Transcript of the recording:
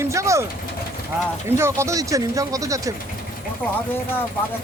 হিমসাগর? হ্যাঁ। হিমসাগর কত দিচ্ছেন? হিমসাগর কত যাচ্ছেন? কত হবে এটা? বাজার।